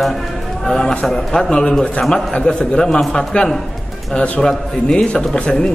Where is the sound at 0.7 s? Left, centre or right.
Centre.